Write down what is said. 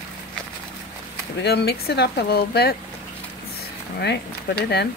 So we're gonna mix it up a little bit. All right, put it in.